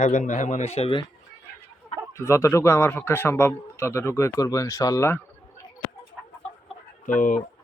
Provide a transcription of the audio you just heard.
খাবেন মেহমান হিসেবে। তো যতটুকু আমার পক্ষে সম্ভব ততটুকুই করবো ইনশাল্লাহ। তো।